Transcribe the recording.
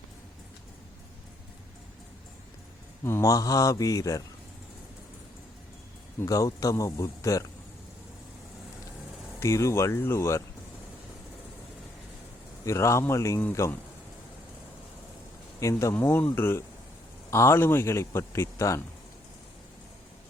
மகாவீரர், கௌதம புத்தர், திருவள்ளுவர், இராமலிங்கம் இந்த மூன்று ஆளுமைகளைப் பற்றித்தான்.